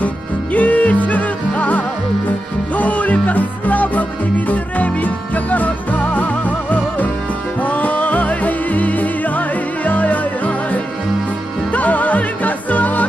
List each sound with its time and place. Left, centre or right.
0.0 s music: left